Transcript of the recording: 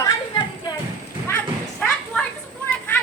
Kali.